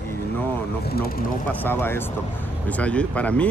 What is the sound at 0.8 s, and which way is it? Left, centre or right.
Vehicle, left.